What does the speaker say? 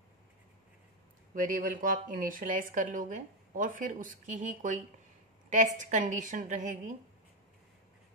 Variable को आप initialise कर लोगे और फिर उसकी ही कोई टेस्ट कंडीशन रहेगी।